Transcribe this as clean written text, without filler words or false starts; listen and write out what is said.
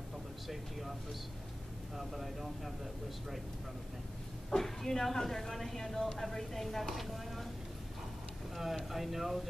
Public Safety Office, but I don't have that list right in front of me. Do you know how they're going to handle everything that's been going on? I know.